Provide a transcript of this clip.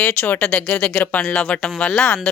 చోట దగ్గర దగ్గర పనులు అవ్వటం వల్ల అందరూ.